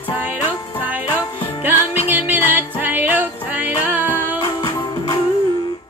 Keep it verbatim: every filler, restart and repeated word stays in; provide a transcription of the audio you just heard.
Title, title, come and give me that title, title.